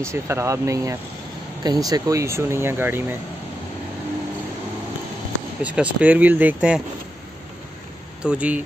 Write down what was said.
से ख़राब नहीं है, कहीं से कोई इशू नहीं है गाड़ी में। इसका स्पेयर व्हील देखते हैं तो जी।